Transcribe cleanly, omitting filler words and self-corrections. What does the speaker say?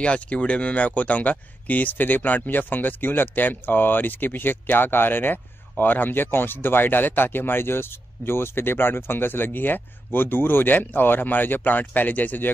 आज की वीडियो में मैं आपको बताऊंगा कि सफेदे प्लांट में जब फंगस क्यों लगता है और इसके पीछे क्या कारण है और हम जो कौन सी दवाई डालें ताकि हमारे जो सफेदे प्लांट में फंगस लगी है वो दूर हो जाए और हमारा जो प्लांट पहले जैसे जो है।